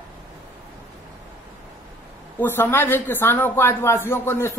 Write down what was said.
उस समय भी किसानों को, आदिवासियों को निःशुल्क।